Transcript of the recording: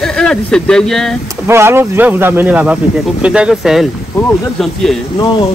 Elle a dit c'est derrière. Bon, allons, je vais vous amener là-bas peut-être. Peut-être que c'est elle. Oh, vous êtes gentil, hein? Non.